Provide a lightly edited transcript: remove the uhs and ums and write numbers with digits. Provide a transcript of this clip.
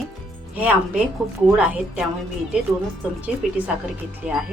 हे आंबे खूप गोड आहेत, त्यामुळे मी इथे 2 चमचे पिठी साखर घेतली आहे.